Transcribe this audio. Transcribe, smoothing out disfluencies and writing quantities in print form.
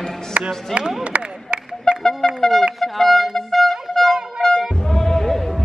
16. Ooh, challenge.